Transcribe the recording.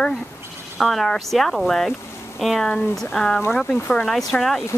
On our Seattle leg, and we're hoping for a nice turnout. You can